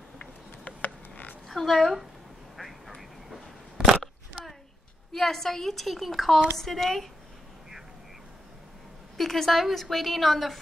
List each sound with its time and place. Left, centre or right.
0.2 s a sound: left
1.5 s a woman's voice: centre
5.1 s a woman's voice: centre
9.1 s a woman's voice: centre